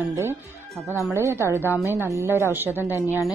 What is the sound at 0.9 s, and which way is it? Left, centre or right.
Speech, right.